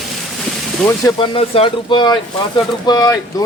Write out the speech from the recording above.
250, 60 रुपये, 65 रुपये.